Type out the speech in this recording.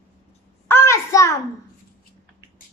Awesome!